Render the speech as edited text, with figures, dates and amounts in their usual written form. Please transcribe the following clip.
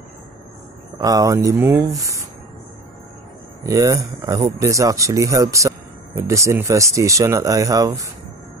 are on the move. Yeah, I hope this actually helps with this infestation that I have.